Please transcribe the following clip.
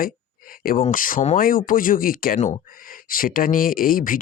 এবং সময় উপযোগী কেন, সেটা নিয়ে এই।